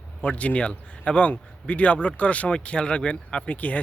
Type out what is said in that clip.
Original. এবং video upload করার সময় খেয়াল রাখবেন আপনি কি।